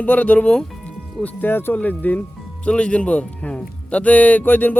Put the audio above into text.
পরে ধরবো? উস্তে 40 দিন। 40 দিন পর। হ্যাঁ। তাতে কয়দিন?